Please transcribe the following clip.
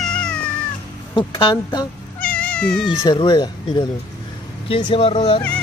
Canta y se rueda. Míralo. ¿Quién se va a rodar?